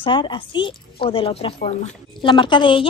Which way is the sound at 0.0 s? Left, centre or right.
Centre.